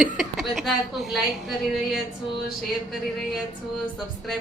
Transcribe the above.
બધા ખૂબ લાઈક કરી રહ્યા છો, શેર કરી રહ્યા છો, સબસ્ક્રાઈબ.